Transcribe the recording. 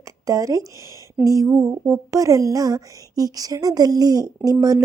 ಇದ್ದಾರೆ. ನೀವು ಒಬ್ಬರಲ್ಲ, ಈ ಕ್ಷಣದಲ್ಲಿ ನಿಮ್ಮನ್ನು.